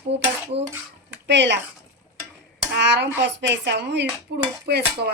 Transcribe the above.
ఉప్పు పసుపు ఉప్పు వేయాల, కారం పసుపు వేసాము. ఇప్పుడు ఉప్పు వేసుకోవాలి.